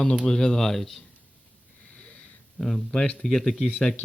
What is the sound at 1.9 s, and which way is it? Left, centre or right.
Wheeze, left.